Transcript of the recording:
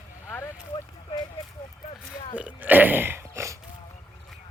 আরে।